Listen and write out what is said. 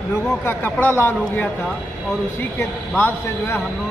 लोगों का कपड़ा लाल हो गया था और उसी के बाद से जो है हम लोगों।